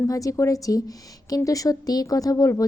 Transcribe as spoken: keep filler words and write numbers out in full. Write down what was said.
ভাজি করেছি, কিন্তু সত্যি কথা বলবো।